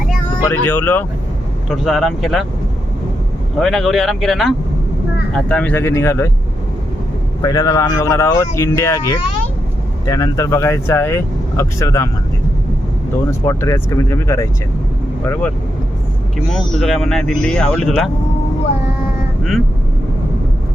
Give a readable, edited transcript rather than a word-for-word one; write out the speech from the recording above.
दुपारी जेवलो, थोडासा आराम केला. होय ना गौरी, आराम केला ना? आता आम्ही सगळे निघालोय. पहिल्यांदा आम्ही बघणार आहोत इंडिया गेट, त्यानंतर बघायचं आहे अक्षरधाम मंदिर. दोन स्पॉट तरी आज कमीत कमी करायचे आहेत, बरोबर? किमो, तुझं काय म्हणणं आहे? दिल्ली आवडली तुला? हम्म?